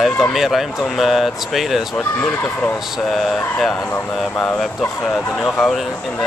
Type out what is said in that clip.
We hebben dan meer ruimte om te spelen, dus wordt het moeilijker voor ons. Ja, en dan, maar we hebben toch de nul gehouden in de